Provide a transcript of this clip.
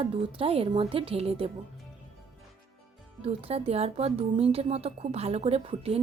দুধটা এর মধ্যে ঢেলে দেব। দুধটা দেওয়ার পর 2 মিনিটের মতো খুব ভালো করে ফুটিয়ে।